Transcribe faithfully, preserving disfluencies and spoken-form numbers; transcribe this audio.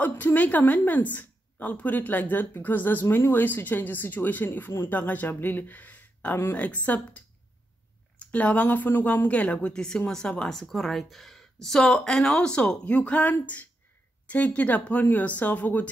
To make amendments. I'll put it like that, because there's many ways to change the situation if umuntu angajabulile, um except laba bangafuna ukwamukela ukuthi isimo sabo asikho right. So, and also you can't take it upon yourself ukuthi.